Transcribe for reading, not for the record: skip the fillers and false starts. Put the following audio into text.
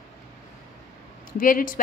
Where its